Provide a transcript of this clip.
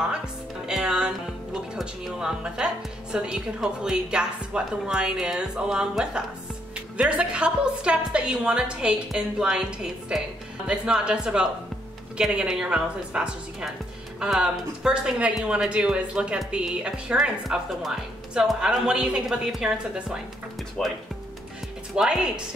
Box, and we'll be coaching you along with it so that you can hopefully guess what the wine is along with us. There's a couple steps that you want to take in blind tasting. It's not just about getting it in your mouth as fast as you can. First thing that you want to do is look at the appearance of the wine. So Adam, what do you think about the appearance of this wine? It's white. It's white.